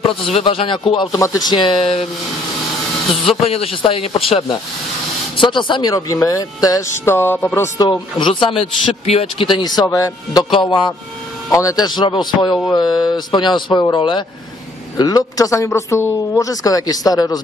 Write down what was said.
Proces wyważania kół automatycznie zupełnie to się staje niepotrzebne. Co czasami robimy też, to po prostu wrzucamy 3 piłeczki tenisowe do koła, one też robią swoją, spełniają swoją rolę, lub czasami po prostu łożysko jakieś stare.